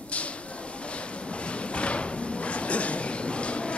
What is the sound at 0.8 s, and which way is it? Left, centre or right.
Drawer open or close, left.